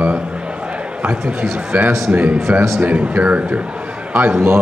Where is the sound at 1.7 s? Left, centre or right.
Right.